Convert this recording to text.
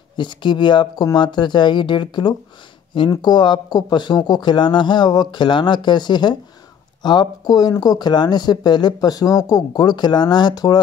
इसकी भी आपको मात्रा चाहिए 1.5 किलो। इनको आपको पशुओं को खिलाना है और वह खिलाना कैसे है, आपको इनको खिलाने से पहले पशुओं को गुड़ खिलाना है थोड़ा।